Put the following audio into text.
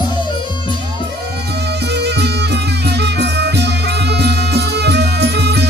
(no speech)